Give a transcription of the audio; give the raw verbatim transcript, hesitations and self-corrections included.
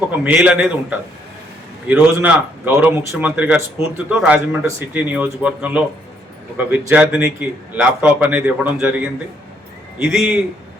ఒక మెయిల్ అనేది ఉంటుంది. ఈ రోజున గౌరవ ముఖ్యమంత్రి గారి స్ఫూర్తితో రాజమండ్రి సిటీ నియోజకవర్గంలో ఒక విద్యార్థినికి ల్యాప్టాప్ అనేది ఇవ్వడం జరిగింది. ఇది.